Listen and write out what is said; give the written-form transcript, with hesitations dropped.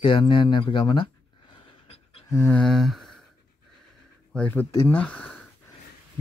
යන්න යන්නේ අපි ගමන. වයිෆුත් ඉන්නවා.